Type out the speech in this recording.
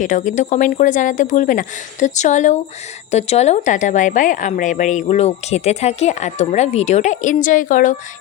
সেটাও কিন্তু কমেন্ট করে জানাতে ভুলবে না। তো চলো tata bye bye, আমরা এবার এগুলো খেতে থাকি আর তোমরা ভিডিওটা এনজয় করো।